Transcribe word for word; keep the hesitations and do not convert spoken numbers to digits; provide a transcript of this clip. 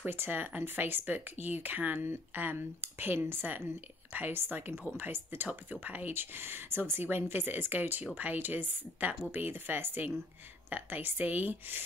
Twitter and Facebook, you can um, pin certain posts, like important posts at the top of your page. So obviously when visitors go to your pages, that will be the first thing that they see.